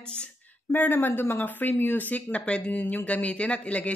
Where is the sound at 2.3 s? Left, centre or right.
Left.